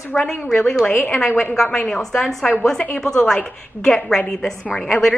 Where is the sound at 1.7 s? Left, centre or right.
Centre.